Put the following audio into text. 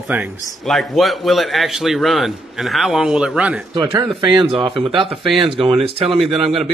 Things. Like, what will it actually run and how long will it run it? So I turned the fans off, and without the fans going, it's telling me that I'm going to be